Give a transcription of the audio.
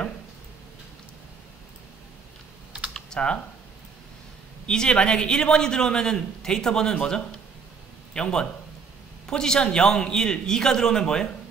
자, 이제 만약에 1번이 들어오면은 데이터 번호는 뭐죠? 0번. 포지션 0, 1, 2가 들어오면 뭐예요?